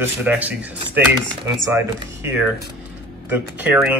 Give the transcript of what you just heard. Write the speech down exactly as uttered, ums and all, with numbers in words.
This it actually stays inside of here. The carrying.